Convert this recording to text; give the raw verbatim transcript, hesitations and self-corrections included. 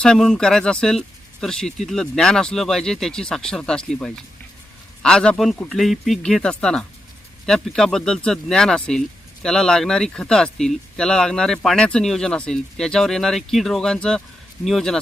व्यवसाय म्हणून करायचं असेल तर शेतीतलं ज्ञान असलं पाहिजे, त्याची साक्षरता असली पाहिजे. आज आपण कुठलेही पीक घेत असताना त्या पिकाबद्दलचं ज्ञान असेल, त्याला लागणारी खतं असतील, त्याला लागणारे पाण्याचं नियोजन असेल, त्याच्यावर येणारे कीड रोगांचं नियोजन.